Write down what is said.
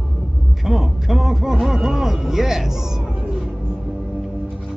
Come on, come on, come on, come on, come on. Yes.